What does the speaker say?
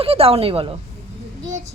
কি দাও নেই বলো? দিয়েছি।